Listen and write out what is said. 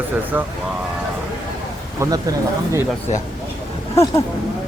이발소였어? 와. 건너편에가 황제 이발소야.